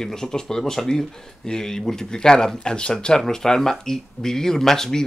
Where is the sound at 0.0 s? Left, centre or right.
Centre.